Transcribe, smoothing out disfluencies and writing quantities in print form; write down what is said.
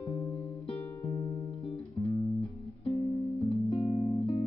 (no speech)